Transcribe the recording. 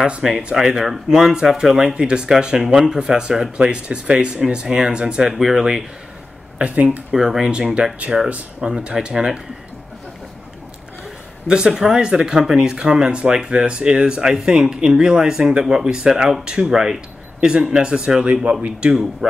Classmates either. Once, after a lengthy discussion, one professor had placed his face in his hands and said wearily, "I think we're arranging deckchairs on the Titanic." The surprise that accompanies comments like this is, I think, in realizing that what we set out to write isn't necessarily what we do write.